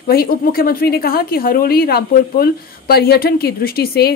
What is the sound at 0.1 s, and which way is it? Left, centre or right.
Speech, left.